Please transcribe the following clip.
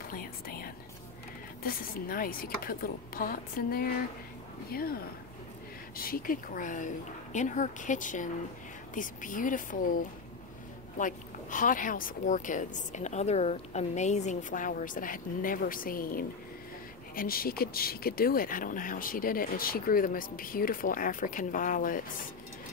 Plant stand. This is nice. You could put little pots in there. Yeah. She could grow in her kitchen these beautiful, like, hothouse orchids and other amazing flowers that I had never seen. And she could do it. I don't know how she did it. And she grew the most beautiful African violets.